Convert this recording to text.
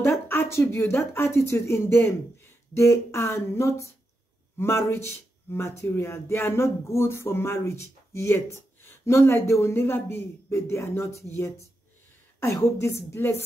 That attribute, that attitude in them, they are not marriage material. They are not good for marriage yet. Not like they will never be, but they are not yet. I hope this bless.